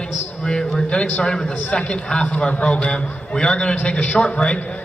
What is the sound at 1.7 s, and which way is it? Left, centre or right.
A man's voice, left.